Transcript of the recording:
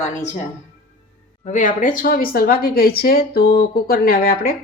છે. હવે આપણે 6 વિસલ વાગી ગઈ છે, તો કુકરને હવે આપણે